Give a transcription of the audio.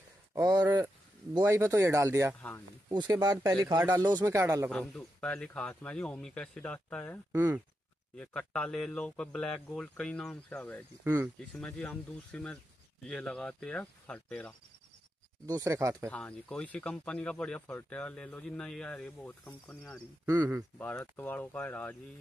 और बुआई पे तो ये डाल दिया। हाँ जी। उसके बाद पहली खाद डाल लो, उसमें क्या डालना पड़ेगा? हम पहली खाद में जी होमिक एसिड आता है। ये कट्टा ले लो, कोई ब्लैक गोल्ड कई नाम से आवे जी। इसमें जी हम दूसरी में ये लगाते हैं फर्टेरा। दूसरे खाद पे? हाँ जी, कोई सी कंपनी का बढ़िया फर्टेरा ले लो जी। नहीं आ रही, बहुत कंपनी आ रही। भारत वालों का है जी।